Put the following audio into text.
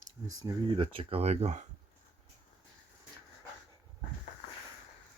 Nic nie widać ciekawego.